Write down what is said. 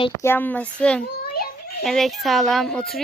Melek yanmasın. Melek sağlam oturuyor.